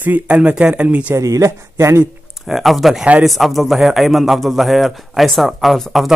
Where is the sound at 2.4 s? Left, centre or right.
Centre.